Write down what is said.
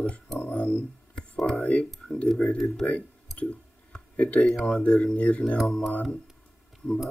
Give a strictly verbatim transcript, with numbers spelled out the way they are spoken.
সমান five divided by two. এটাই আমাদের নির্ণেয় মান বা।